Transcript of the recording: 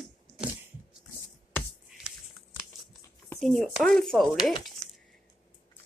Then you unfold it.